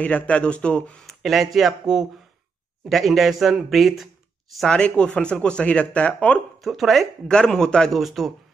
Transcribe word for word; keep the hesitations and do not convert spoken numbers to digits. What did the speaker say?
रखता है दोस्तों। इलायची आपको इंडाइजेशन, ब्रीथ सारे को फंक्शन को सही रखता है और थोड़ा एक गर्म होता है दोस्तों।